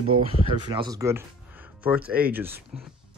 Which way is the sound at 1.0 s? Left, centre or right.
Right.